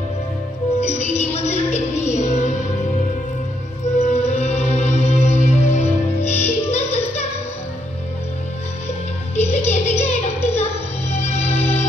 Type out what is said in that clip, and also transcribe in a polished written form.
इसकी कीमत सिर्फ इतनी ही है। इतना सस्ता? इसे कहते क्या है डॉक्टर साहब?